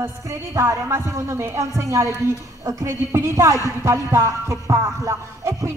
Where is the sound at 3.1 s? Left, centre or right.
Right.